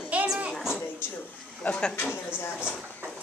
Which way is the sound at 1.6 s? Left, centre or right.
Left.